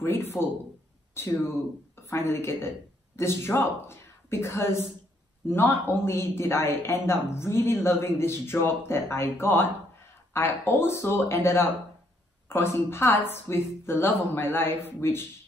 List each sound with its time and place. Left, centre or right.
0.0 s speech: left